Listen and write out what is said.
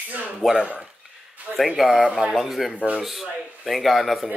Whatever. Thank God my lungs didn't burst. Thank God nothing.